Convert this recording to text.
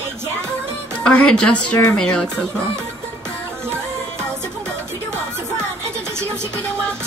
Or her gesture made her look so cool.